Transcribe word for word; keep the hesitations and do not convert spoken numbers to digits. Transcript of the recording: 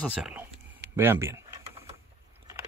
A hacerlo. Vean bien.